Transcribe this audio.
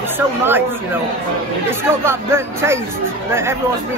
It's so nice, you know. It's got that burnt taste that everyone's been